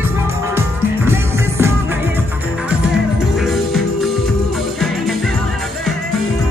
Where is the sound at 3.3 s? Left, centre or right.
Centre.